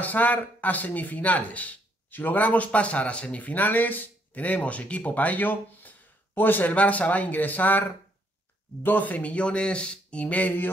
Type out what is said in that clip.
Pasar a semifinales. Si logramos pasar a semifinales, tenemos equipo para ello, pues el Barça va a ingresar 12 millones y medio.